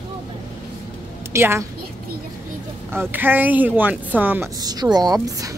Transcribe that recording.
Yeah. Yes, please, yes, please, yes. Okay, he wants some straws.